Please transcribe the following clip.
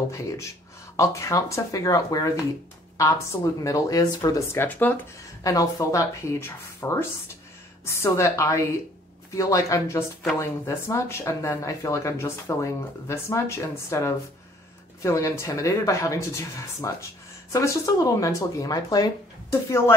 Page. I'll count to figure out where the absolute middle is for the sketchbook, and I'll fill that page first so that I feel like I'm just filling this much, and then I feel like I'm just filling this much instead of feeling intimidated by having to do this much. So it's just a little mental game I play to feel like.